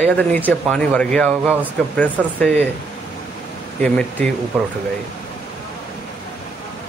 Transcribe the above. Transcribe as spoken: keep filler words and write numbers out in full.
शायद नीचे पानी भर गया होगा, उसके प्रेशर से ये मिट्टी ऊपर उठ गई।